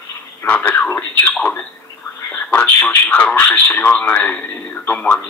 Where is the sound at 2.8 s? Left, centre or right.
Left.